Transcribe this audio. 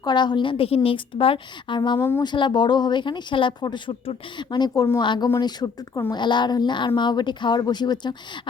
করা হল না, দেখি নেক্সট বার। আর মামামো শালা বড় হবে এখানে, শালা ফটো শ্যুট টুট মানে কর্ম, আগমনের শ্যুট টুট কর্ম, এলা আর হল না। আর মা বেটি খাওয়ার বসি বলছ।